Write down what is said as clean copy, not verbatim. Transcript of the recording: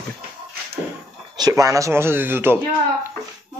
Sik panas masa ditutup. Ya.